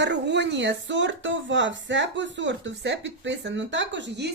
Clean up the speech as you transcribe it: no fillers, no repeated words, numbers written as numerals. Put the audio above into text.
Пеларгонія сортова, все по сорту, все підписано. Також є.